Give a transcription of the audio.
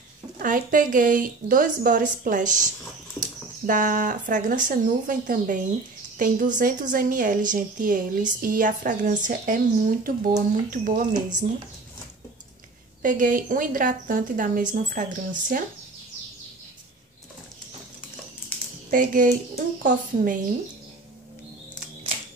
Aí peguei dois Body Splash da fragrância Nuvem também. Tem 200 ml, gente, eles. E a fragrância é muito boa, muito boa mesmo. Peguei um hidratante da mesma fragrância. Peguei um Coffee Man.